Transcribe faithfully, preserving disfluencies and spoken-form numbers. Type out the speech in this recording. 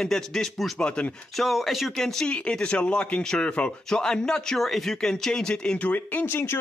And that's this push button. So as you can see, it is a locking servo. So I'm not sure if you can change it into an in-sync servo.